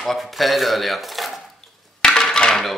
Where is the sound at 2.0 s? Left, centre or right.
Centre.